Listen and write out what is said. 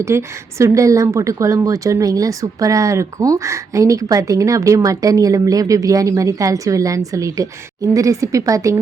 சுண்டல்லாம் போட்டு குழம்பு வச்சோன்னு வைங்களேன், சூப்பராக இருக்கும். இன்றைக்கி பார்த்தீங்கன்னா அப்படியே மட்டன் எலும்புலேயே அப்படியே பிரியாணி மாதிரி தாளித்து விடலான்னு சொல்லிட்டு இந்த ரெசிபி பார்த்தீங்கன்னா.